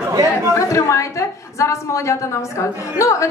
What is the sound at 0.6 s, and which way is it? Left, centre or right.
A woman's voice, left.